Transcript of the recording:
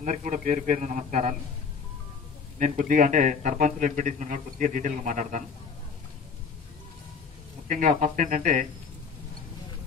అందరికీ కూడా పేరు పేరున నమస్కారాలు. నేను కొద్దిగా అంటే సర్పంచులు ఎంపీటీసీలు కాబట్టి కొద్దిగా డీటెయిల్గా మాట్లాడతాను. ముఖ్యంగా ఫస్ట్ ఏంటంటే